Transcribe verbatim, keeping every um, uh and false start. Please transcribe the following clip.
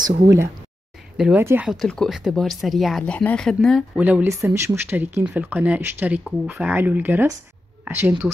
بسهولة. دلوقتي هحط لكم اختبار سريع على اللي إحنا اخدناه، ولو لسه مش مشتركين في القناة اشتركوا وفعلوا الجرس عشان.